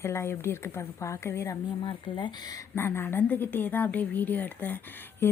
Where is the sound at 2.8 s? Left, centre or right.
Left.